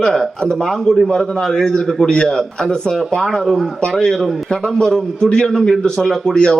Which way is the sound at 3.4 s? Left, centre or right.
Centre.